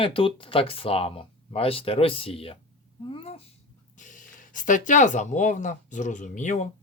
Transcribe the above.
І тут так само. Бачите, Росія. Ну, стаття замовна, зрозуміло.